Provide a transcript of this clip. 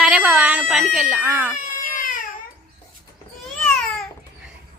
సరే బావా, నువ్వు పనికి వెళ్ళు.